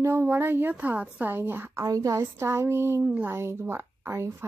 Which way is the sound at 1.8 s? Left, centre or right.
Right.